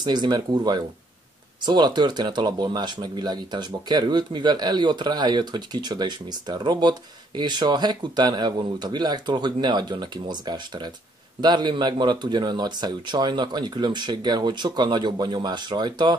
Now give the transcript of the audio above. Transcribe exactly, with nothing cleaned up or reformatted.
Nézni, mert kurva jó. Szóval a történet alapból más megvilágításba került, mivel Elliot rájött, hogy kicsoda is miszter Robot, és a hack után elvonult a világtól, hogy ne adjon neki mozgásteret. Darlene megmaradt ugyanolyan nagyszájú csajnak, annyi különbséggel, hogy sokkal nagyobb a nyomás rajta.